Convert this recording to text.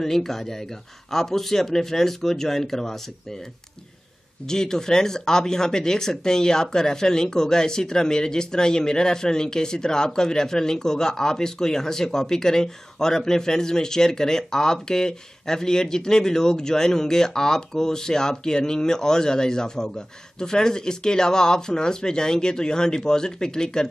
Link आ जाएगा, आप उससे अपने फ्रेंड्स को ज्वाइन करवा सकते हैं। जी तो फ्रेंड्स, आप यहाँ पे देख सकते हैं ये आपका रेफरल लिंक होगा। इसी तरह मेरे जिस तरह ये मेरा रेफरल लिंक है, इसी तरह आपका भी रेफरल लिंक होगा। आप इसको यहाँ से कॉपी करें और अपने फ्रेंड्स में शेयर करें। आपके एफिलिएट जितने भी लोग ज्वाइन होंगे आपको उससे आपकी अर्निंग में और ज़्यादा इजाफा होगा। तो फ्रेंड्स, इसके अलावा आप फाइनेंस पे जाएंगे तो यहाँ डिपॉजिट पे क्लिक करते।